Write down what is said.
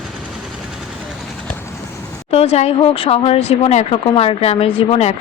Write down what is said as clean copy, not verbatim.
তো যাই হোক, শহরের জীবন একরকম আর গ্রামের জীবন।